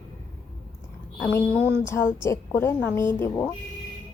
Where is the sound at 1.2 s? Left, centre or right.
Centre.